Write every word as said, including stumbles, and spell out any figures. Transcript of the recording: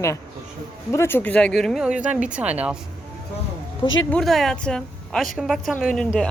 Mi? Poşet. Bu da çok güzel görünmüyor. O yüzden bir tane al. Bir tane alacağım. Poşet burada hayatım. Aşkım bak tam önünde.